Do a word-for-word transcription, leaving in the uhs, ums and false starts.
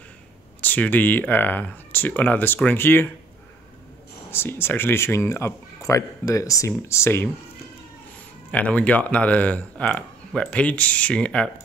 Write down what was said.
To the uh, to another screen here. See, it's actually showing up quite the same same. And then we got another uh, web page showing up.